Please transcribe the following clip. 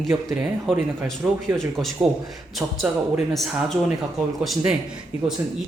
공기업들의 허리는 갈수록 휘어질 것이고 적자가 올해는 4조 원에 가까울 것인데 이것은